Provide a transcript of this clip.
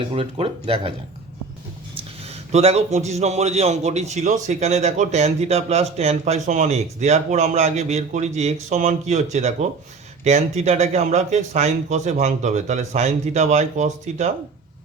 Calculate করে দেখা যাক। তো দেখো, 25 নম্বরে যে অঙ্কটি ছিল, সেখানে দেখো tan theta plus tan phi সমান এক্স। দেওয়ার পর আমরা আগে বের করি যে এক্স সমান কি হচ্ছে। দেখো, ট্যান থিটাটাকে আমরাকে সাইন কসে ভাঙতে হবে। তাহলে sine theta by cos theta।